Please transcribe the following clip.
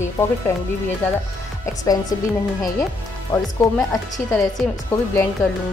Pocket friendly भी है, ज़्यादा एक्सपेंसिव भी नहीं है ये। और इसको मैं अच्छी तरह से इसको भी ब्लेंड कर लूँगी।